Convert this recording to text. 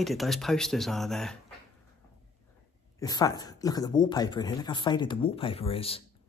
Those posters are there. In fact, look at the wallpaper in here. Look how faded the wallpaper is.